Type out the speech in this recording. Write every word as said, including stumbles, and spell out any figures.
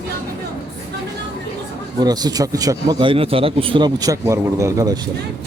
Burası çakı çakmak, ayna tarak, ustura bıçak var burada arkadaşlar.